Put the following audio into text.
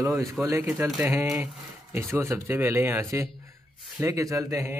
चलो इसको लेके चलते हैं, इसको सबसे पहले यहाँ से लेके चलते हैं।